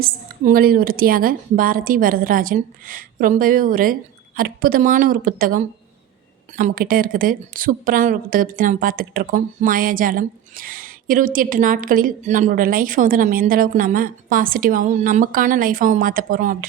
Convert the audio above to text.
உங்களில் ஒருத்தியாக பாரதி வரதராஜன். ரொம்பவே ஒரு அற்புதமான ஒரு புத்தகம் நம்மக்கிட்ட இருக்குது. சூப்பரான ஒரு புத்தகத்தை பற்றி நம்ம பார்த்துக்கிட்டு இருக்கோம். மாயாஜாலம். 28 நாட்களில் நம்மளோட லைஃப்பை வந்து நம்ம எந்த அளவுக்கு நம்ம பாசிட்டிவாகவும் நமக்கான லைஃபாகவும் மாற்ற போகிறோம்.